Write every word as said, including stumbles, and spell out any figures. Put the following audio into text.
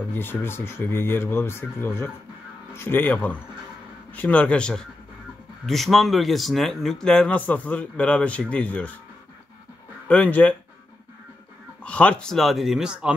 Geçebilirsek, şuraya bir yer bulabilirsek güzel olacak. Şuraya yapalım. Şimdi arkadaşlar, düşman bölgesine nükleer nasıl atılır beraber şekilde izliyoruz. Önce harp silahı dediğimiz.